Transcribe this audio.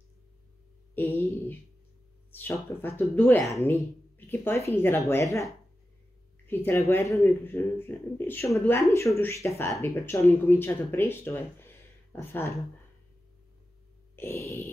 E so che ho fatto 2 anni, perché poi è finita la guerra. Finita la guerra, insomma 2 anni sono riuscita a farli, perciò ho incominciato presto a farlo. E